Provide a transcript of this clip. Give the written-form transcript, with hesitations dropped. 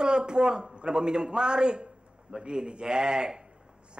Telepon, kenapa minjem kemari? Begini, Jack.